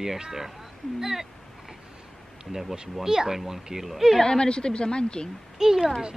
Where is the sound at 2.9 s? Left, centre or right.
Centre.